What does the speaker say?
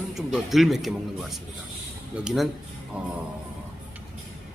좀 더 덜 맵게 먹는 것 같습니다. 여기는.